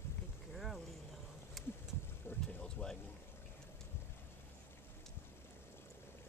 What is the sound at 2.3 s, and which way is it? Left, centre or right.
Boat, left.